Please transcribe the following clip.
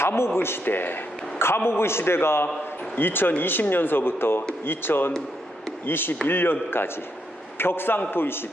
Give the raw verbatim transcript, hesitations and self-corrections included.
감옥의 시대. 감옥의 시대가 이천이십 년서부터 이천이십일 년까지 벽상토의 시대.